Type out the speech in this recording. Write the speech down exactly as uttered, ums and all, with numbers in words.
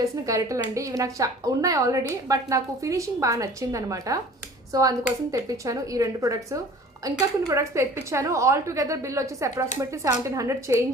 చేసిన గరిటెలు అండి. ఇవి నాకు చా- ఉన్నాయి ఆల్రెడీ, బట్ నాకు ఫినిషింగ్ బాగా నచ్చింది అనమాట. సో అందుకోసం తెప్పించాను ఈ రెండు ప్రొడక్ట్స్. ఇంకా కొన్ని ప్రొడక్ట్స్ తెప్పించాను. All together bill వచ్చేసి approximately seventeen hundred change.